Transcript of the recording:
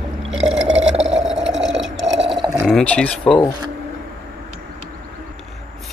And she's full.